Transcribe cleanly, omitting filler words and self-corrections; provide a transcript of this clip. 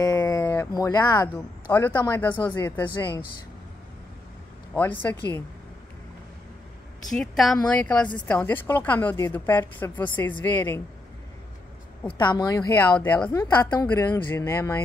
Molhado. Olha o tamanho das rosetas, gente. Olha isso aqui. Que tamanho que elas estão. Deixa eu colocar meu dedo perto para vocês verem o tamanho real delas. Não tá tão grande, né? Mas